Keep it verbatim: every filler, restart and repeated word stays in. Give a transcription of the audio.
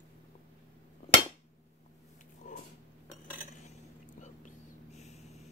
(no speech)